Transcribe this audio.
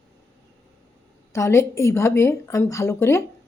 তাহলে এইভাবে আমি ভালো করে।